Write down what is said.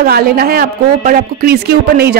लगा लेना है आपको, पर आपको क्रीज के ऊपर नहीं।